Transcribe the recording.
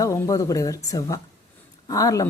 9 கூடியவர் செவ்வாய், 6ல்.